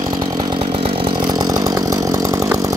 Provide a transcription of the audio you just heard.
(no speech)